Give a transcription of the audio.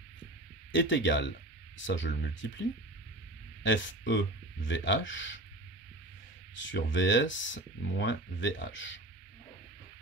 Est égal, ça je le multiplie, FEVH sur VS moins VH.